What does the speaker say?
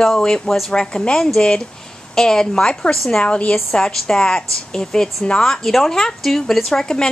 Though it was recommended, and my personality is such that if it's not, you don't have to, but it's recommended.